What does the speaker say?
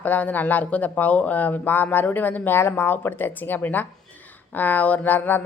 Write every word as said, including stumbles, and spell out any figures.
அப்போ தான் வந்து நல்லாயிருக்கும். இந்த பவு மா மறுபடியும் வந்து மேலே மாவு போட்டு தைச்சிங்க அப்படின்னா ஒரு நர நர.